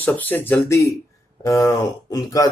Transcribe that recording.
सबसे जल्दी उनका।